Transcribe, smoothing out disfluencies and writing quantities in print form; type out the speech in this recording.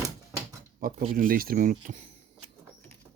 Matkap ucunu değiştirmeyi unuttum.